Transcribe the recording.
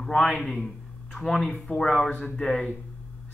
Grinding 24 hours a day,